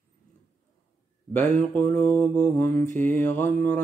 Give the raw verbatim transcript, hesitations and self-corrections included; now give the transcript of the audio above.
بل قلوبهم في غمرة.